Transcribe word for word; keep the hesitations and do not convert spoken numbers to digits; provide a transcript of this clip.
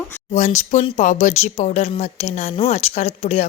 ಒಂದು ಸ್ಪೂನ್ ಪಾವ್ ಬಜ್ಜಿ ಪೌಡರ್ ಮತ್ತು ನಾನು ಅಚ್ಕಾರದ ಪುಡಿ.